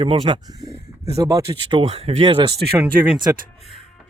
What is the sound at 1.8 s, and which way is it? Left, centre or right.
Speech, right.